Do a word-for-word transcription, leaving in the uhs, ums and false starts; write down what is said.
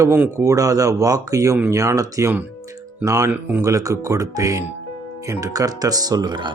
கூடாத வாக்கையும் ஞானத்தையும் நான் உங்களுக்கு கொடுப்பேன் என்று கர்த்தர் சொல்லுகிறார்.